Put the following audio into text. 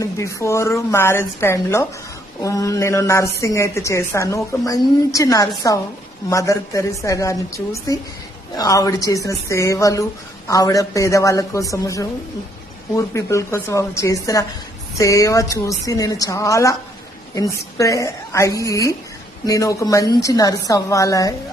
Before marriage టైంలో నేను nursing అయితే చేశాను. ఒక మంచి నర్స్ మదర్ తెరిసా గారిని చూసి ఆవిడ చేసిన సేవలు, ఆవిడ పేదవాళ్ళ కోసం, పూర్ పీపుల్ కోసం ఆవిడ చేసిన సేవ చూసి నేను చాలా ఇన్స్పైర్ అయ్యి నేను ఒక మంచి నర్స్ అవ్వాలి.